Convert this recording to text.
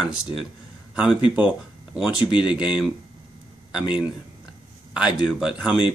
Honest, dude. How many people, once you beat a game, I mean, I do, but how many